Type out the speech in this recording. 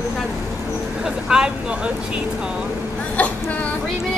Because I'm not a cheater. 3 minutes.